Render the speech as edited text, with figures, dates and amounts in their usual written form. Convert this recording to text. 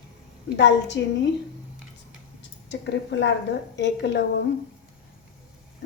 दालचिनी, चक्रीफूल अर्ध, एक लवंग.